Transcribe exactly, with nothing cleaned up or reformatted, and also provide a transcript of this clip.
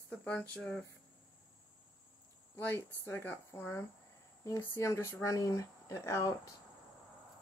A bunch of lights that I got for him. You can see I'm just running it out.